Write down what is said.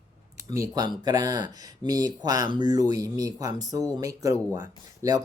มีความกล้า มีความลุย มีความสู้ไม่กลัว แล้ว